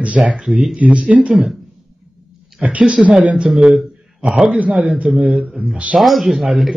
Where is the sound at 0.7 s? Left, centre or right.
Right.